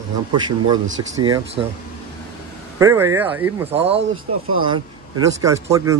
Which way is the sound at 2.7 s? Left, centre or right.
Centre.